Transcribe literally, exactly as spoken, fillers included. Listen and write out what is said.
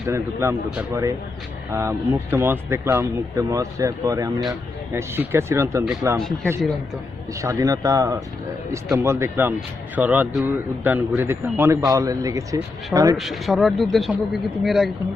উদ্যানে ঢুকলাম, ঢোকার পরে আহ, মুক্ত মঞ্চ দেখলাম। মুক্ত মঞ্চের পরে আমি আহ, শিক্ষা চিরন্তন দেখলাম। শিক্ষা চিরন্তন, স্বাধীনতা আহ, স্তম্ভ দেখলাম, সোহরাওয়ার্দী উদ্যান ঘুরে দেখলাম, অনেক ভালো লেগেছে। সোহরাওয়ার্দী উদ্যান সম্পর্কে কি তুমি এর আগে কোনো?